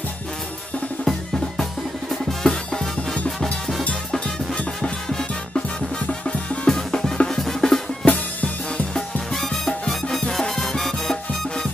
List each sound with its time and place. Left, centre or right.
1.0 s drum: centre
4.6 s music: centre
6.7 s drum: centre
8.0 s music: left
9.3 s music: centre